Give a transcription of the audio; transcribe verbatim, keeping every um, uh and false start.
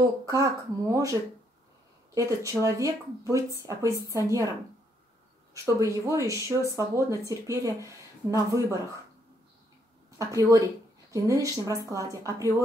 То как может этот человек быть оппозиционером, чтобы его еще свободно терпели на выборах? Априори, при нынешнем раскладе, априори.